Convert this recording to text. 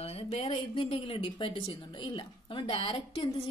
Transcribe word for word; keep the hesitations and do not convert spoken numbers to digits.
പറയുന്നത് വേറെ എന്തിന്റെങ്കിലും ഡിപ്പെൻഡ് ചെയ്യുന്നുണ്ടോ? ഇല്ല. നമ്മൾ ഡയറക്റ്റ് എന്ത്?